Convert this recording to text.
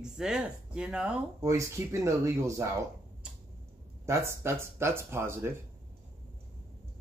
Exist, you know? Well, he's keeping the illegals out. That's positive.